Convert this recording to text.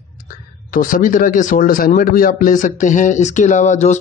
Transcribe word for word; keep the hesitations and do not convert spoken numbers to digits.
तो सभी तरह के सोल्ड असाइनमेंट भी आप ले सकते हैं। इसके अलावा जो।